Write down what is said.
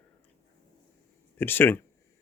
Персюнь.